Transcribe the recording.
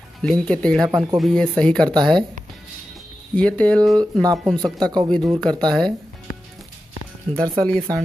लिंग के टेढ़ापन को भी ये सही करता है। ये तेल नापुंसकता को भी दूर करता है। दरअसल ये।